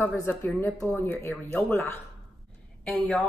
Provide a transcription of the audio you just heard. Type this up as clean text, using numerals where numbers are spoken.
Covers up your nipple and your areola. And y'all,